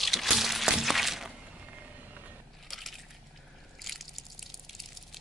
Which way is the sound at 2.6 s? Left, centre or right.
Centre.